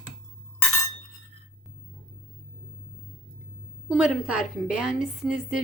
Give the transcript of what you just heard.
Umarım tarifimi beğenmişsinizdir.